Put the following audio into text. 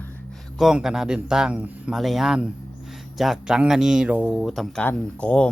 กล้องคณะเดินทางมาเลยาน จากตรังอันนี้เราทำการก่อ